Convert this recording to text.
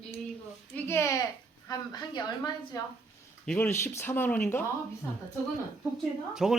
이게 한 개 얼마죠? 이거는 14만 원인가? 아, 비싸다. 저거는 독채다? 저거는.